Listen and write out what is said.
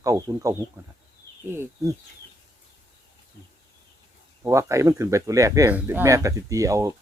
9096 นั่นล่ะ ติ เพราะว่าไก่มันขึ้นไปตัวแรกเด้ แม่ก็สิตีเอา